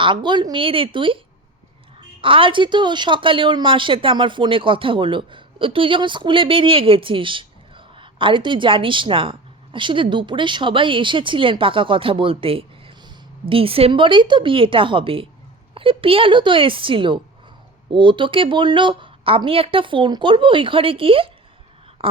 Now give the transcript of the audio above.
পাগল মেয়ে রে তুই। আজই তো সকালে ওর মার সাথে আমার ফোনে কথা হলো, তুই যখন স্কুলে বেরিয়ে গেছিস। আরে তুই জানিস না, আসলে দুপুরে সবাই এসেছিলেন পাকা কথা বলতে। ডিসেম্বরেই তো বিয়েটা হবে। আরে পিয়ালও তো এসছিল, ও তোকে বলল আমি একটা ফোন করব ওই ঘরে গিয়ে।